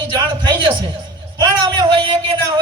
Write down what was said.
જાણ થઈ જશે. પણ અમે હોઈએ કે ના.